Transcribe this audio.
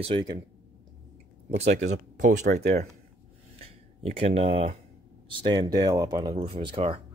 So you can, looks like there's a post right there. You can stand Dale up on the roof of his car.